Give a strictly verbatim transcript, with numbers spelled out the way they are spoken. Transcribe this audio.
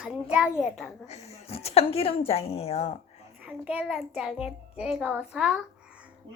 간장에다가. 참기름장이에요. 참기름장에 찍어서.